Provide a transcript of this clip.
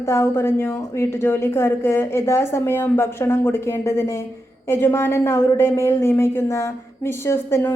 കർത്താവ് പറഞ്ഞു, വീട്ടുജോലിക്കാർക്ക് യഥാസമയം ഭക്ഷണം കൊടുക്കേണ്ടതിന് യജമാനൻ അവരുടെ മേൽ നിയമിക്കുന്ന വിശ്വസ്തനും.